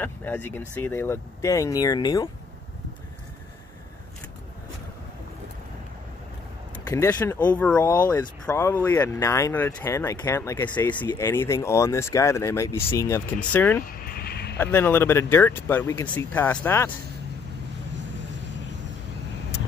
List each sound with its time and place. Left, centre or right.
0.0 s speech: centre
6.9 s speech: centre
14.1 s a sound: left
14.6 s speech: centre